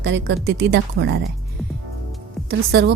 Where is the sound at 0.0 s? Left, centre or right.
Right.